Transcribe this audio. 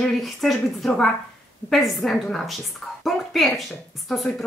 Jeżeli chcesz być zdrowa bez względu na wszystko. Punkt pierwszy. Stosuj